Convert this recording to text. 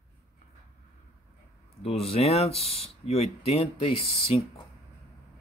285.